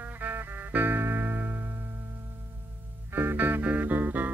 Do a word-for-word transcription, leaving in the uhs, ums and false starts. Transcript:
(no speech)